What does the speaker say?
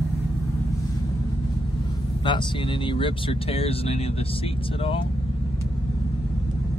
Not seeing any rips or tears in any of the seats at all.